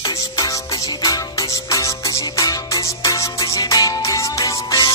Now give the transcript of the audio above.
Busy bee, biz, biz, busy bee, biz, biz, busy bee, biz, biz, biz.